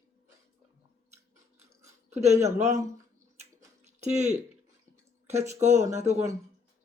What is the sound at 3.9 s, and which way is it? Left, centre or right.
Speech, right.